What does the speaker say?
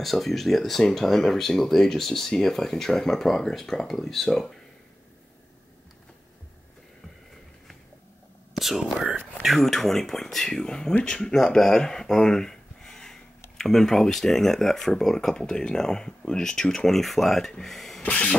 Myself usually at the same time every single day just to see if I can track my progress properly. So we're 220.2, which not bad. I've been probably staying at that for about a couple days now, just 220 flat.